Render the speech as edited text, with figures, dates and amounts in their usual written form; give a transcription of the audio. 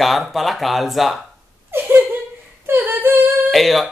Scarpa, la calza. E io.